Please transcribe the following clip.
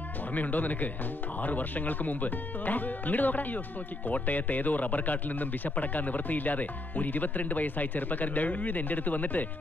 ഓർമ്മയുണ്ടോ നിനക്ക്? 6 വർഷങ്ങൾക്ക് മുമ്പ് ഇങ്ങോട്ട് നോക്കടാ. കോട്ടയത്ത് ഏതോ റബ്ബർ കാട്ടിൽ നിന്നും വിശപ്പടക്കാൻ നിവൃത്തിയില്ലാതെ ഒരു 22 വയസ്സായ ചെറുപ്പക്കാരൻ എന്റെ അടുത്ത് വന്നിട്ട്.